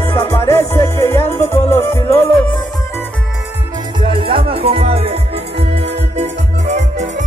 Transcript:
Hasta parece que ya ando con los pilolos de Aldama, compadre.